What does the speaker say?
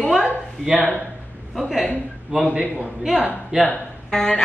One? Yeah. Okay. One big one. Yeah. Yeah. And